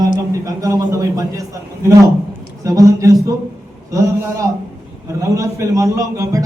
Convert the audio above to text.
Committee కంకణబద్ధమై పనిచేస్తాను ముందుగా శపథం చేస్తూ సోదరులారా, మరి రఘునాథపల్లి మండలం గంపేట.